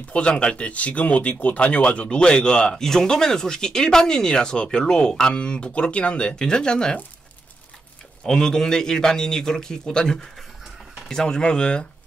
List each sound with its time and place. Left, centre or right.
0.1 s speech: centre
8.3 s speech: centre